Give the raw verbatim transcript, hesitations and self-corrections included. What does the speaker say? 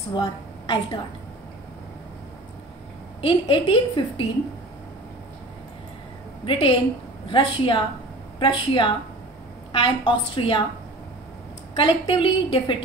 Were altered. In eighteen fifteen, Britain, Russia, Prussia and Austria collectively defeated.